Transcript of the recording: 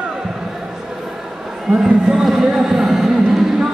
Atenção, atleta Henrique.